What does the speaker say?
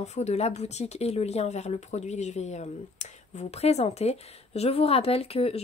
Infos de la boutique et le lien vers le produit que je vais vous présenter. Je vous rappelle que